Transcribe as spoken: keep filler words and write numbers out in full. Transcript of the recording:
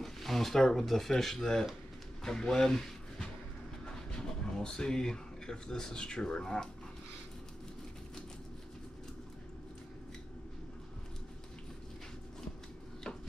I'm gonna start with the fish that I bled, and we'll see if this is true or not.